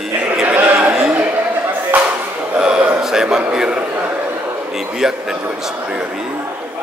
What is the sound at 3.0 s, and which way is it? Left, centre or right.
Speech, centre.